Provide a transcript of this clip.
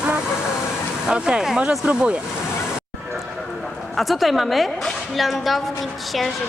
Okej, może spróbuję. A co tutaj mamy? Lądownik księżycowy.